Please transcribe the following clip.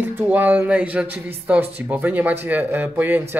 Wirtualnej rzeczywistości, bo wy nie macie pojęcia.